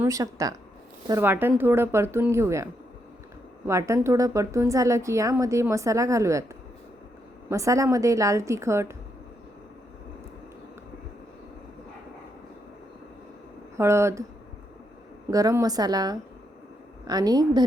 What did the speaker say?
शकता. तर वाटण थोडं परतून घेऊया. वाटण थोडं परतून झालं की यामध्ये मसाला घालूयात. मसाल्यामध्ये लाल तिखट, हळद, गरम मसाला आणि धने.